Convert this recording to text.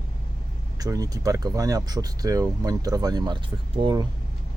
Czujniki parkowania, przód, tył, monitorowanie martwych pól.